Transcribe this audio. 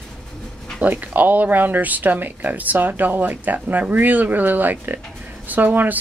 Like all around her stomach. I saw a doll like that and I really, really liked it. So I want to